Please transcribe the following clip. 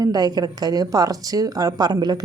ഉണ്ടായി കിടക്കുക. ഇത് പറിച്ച് പറമ്പിലൊക്കെ.